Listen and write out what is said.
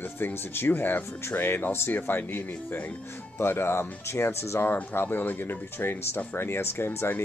The things that you have for trade, and I'll see if I need anything. But chances are I'm probably only going to be trading stuff for NES games I need.